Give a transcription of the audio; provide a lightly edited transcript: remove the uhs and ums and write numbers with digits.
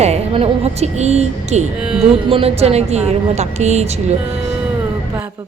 মানে ও ভাবছে এই কে, ভূত মনে হচ্ছে নাকি, এরকম তাকিয়েই ছিল। বাবা।